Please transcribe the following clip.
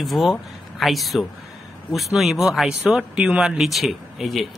Ivo আইসো, উষ্ণ Ivo আইসো টিউমার লিছে, এই যে।